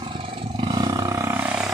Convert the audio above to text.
(no speech)